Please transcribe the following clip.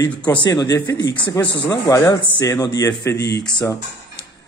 Il coseno di f di x, questo sarà uguale al seno di f di x.